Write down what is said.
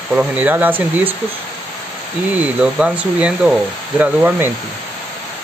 Por lo general hacen discos y los van subiendo gradualmente.